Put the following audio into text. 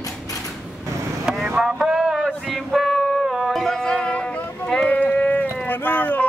Mambo simbo.